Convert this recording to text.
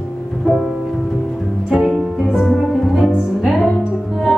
Take these broken wings and learn to fly.